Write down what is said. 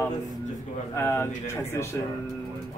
Transition.